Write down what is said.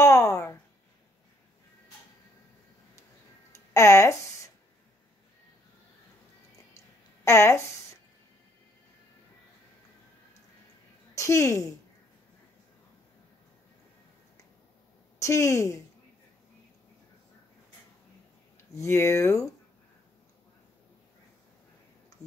R S S T T U.